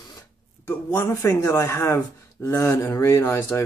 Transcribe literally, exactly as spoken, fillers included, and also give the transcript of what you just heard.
But one thing that I have learned and realised over